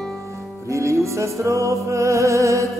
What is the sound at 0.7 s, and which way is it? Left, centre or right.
Music, right.